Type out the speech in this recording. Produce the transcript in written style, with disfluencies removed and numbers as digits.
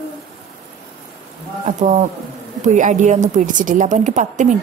അപ്പോൾ അടിയിലൊന്നും പിടിച്ചിട്ടില്ല. അപ്പോൾ എനിക്ക് 10 മിനിറ്റ്.